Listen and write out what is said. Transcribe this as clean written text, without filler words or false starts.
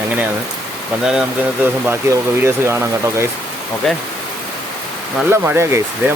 എങ്ങനെയാണ്. അപ്പോൾ എന്തായാലും നമുക്ക് ഇന്നത്തെ ദിവസം ബാക്കി നമുക്ക് വീഡിയോസ് കാണാം കേട്ടോ ഗൈസ്. ഓക്കെ, നല്ല മഴയാണ് ഗൈസ്. ഇതേ.